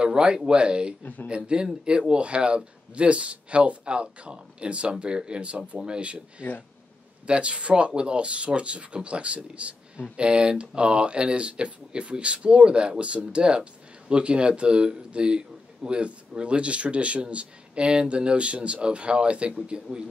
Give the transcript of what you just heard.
right way, and then it will have this health outcome in some formation. Yeah. That's fraught with all sorts of complexities. And if we explore that with some depth, looking at the with religious traditions and the notions of how I think we